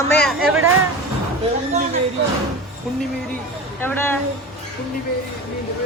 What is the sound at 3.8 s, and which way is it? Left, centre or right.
Speech, centre.